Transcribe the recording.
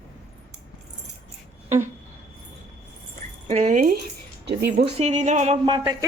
এই যদি বসিয়ে দিলাম আমার মাটাকে।